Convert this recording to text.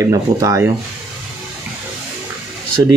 Na po tayo. So